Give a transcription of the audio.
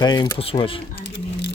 Posłuchać.